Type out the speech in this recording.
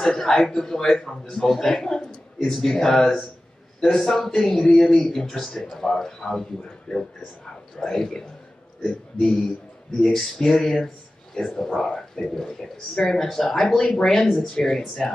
I took away from this whole thing is because there's something really interesting about how you have built this out, right? The experience is the product in your case. Very much so. I believe brands experience now.